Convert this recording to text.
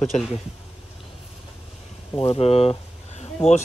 तो चल के और वो।